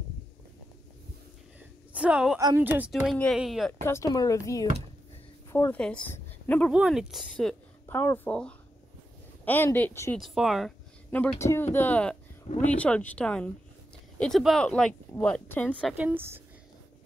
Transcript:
So, I'm just doing a customer review for this. Number one, it's powerful and it shoots far. Number two, the recharge time. It's about, like, what, 10 seconds?